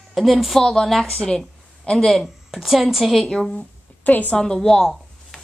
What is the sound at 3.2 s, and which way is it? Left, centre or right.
Speech, centre.